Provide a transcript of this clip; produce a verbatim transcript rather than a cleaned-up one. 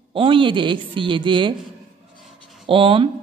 on yedi eksi yedi on.